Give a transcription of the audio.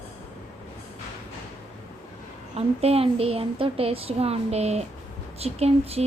అంతే అండి, ఎంతో టేస్ట్గా ఉండే చికెన్ చీజ్.